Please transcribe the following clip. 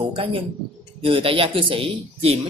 Cá nhân, người tại gia cư sĩ chìm.